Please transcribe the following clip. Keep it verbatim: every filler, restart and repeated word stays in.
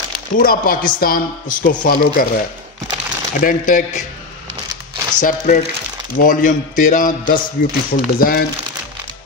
पूरा पाकिस्तान उसको फॉलो कर रहा है। आइडेंटिक सेपरेट वॉल्यूम तेरह, दस ब्यूटीफुल डिज़ाइन।